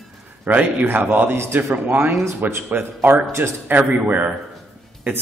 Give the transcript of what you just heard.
Right? You have all these different wines, which with art just everywhere. It's